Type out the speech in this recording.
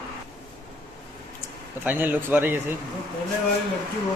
তো final looks বার অই গেছে।